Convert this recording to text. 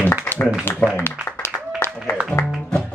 Prince for playing. Okay.